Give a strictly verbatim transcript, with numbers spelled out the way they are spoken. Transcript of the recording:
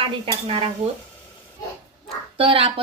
पाणी टाकणार आहोत. तर आपण.